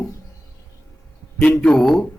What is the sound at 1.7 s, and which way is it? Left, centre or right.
Speech, centre.